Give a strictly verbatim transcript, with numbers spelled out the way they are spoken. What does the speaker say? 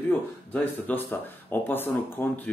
Bio zaista dosta opasan u kontri.